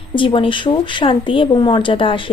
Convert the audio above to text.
জীবনে সুখ, শান্তি এবং মর্যাদা আসে।